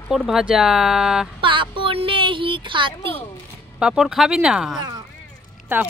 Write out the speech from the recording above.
পাপড় ভাজা। পাপড় নেহি খাতি। পাপড় খাবি না? তা।